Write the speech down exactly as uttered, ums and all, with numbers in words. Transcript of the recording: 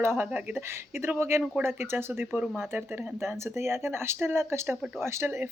ಹಾಗಾಗಿದೆ. ಇದ್ರ ಬಗ್ಗೆನೂ ಕೂಡ ಕಿಚ್ಚ ಸುದೀಪ್ ಅವರು ಮಾತಾಡ್ತಾರೆ ಅಂತ ಅನಿಸುತ್ತೆ. ಯಾಕಂದರೆ ಅಷ್ಟೆಲ್ಲ ಕಷ್ಟಪಟ್ಟು, ಅಷ್ಟೆಲ್ಲ.